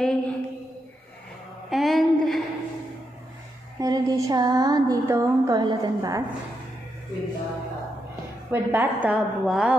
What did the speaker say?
And meron din siya ditong toilet and bath. With bathtub. With bathtub. Wow.